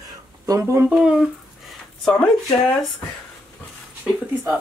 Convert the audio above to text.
Boom, boom, boom. So on my desk, let me put these up.